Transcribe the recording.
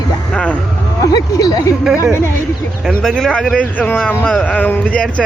ആ. ഉണക്കില്ല, അങ്ങനെ ആയിരിക്കും. എന്തെങ്കിലും ആഗ്രഹിച്ച അമ്മ വിചാരിച്ച.